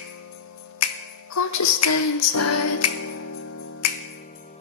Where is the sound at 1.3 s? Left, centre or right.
Left.